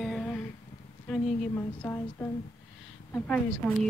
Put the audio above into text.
I need to get my sides done. I'm probably just going to use.